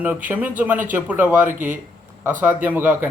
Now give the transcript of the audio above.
క్షమించమని చెప్పుట వారికి అసాధ్యముగా.